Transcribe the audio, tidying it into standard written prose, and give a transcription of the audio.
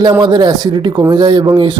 আমাদের অ্যাসিডিটি কমে যায় এবং এই।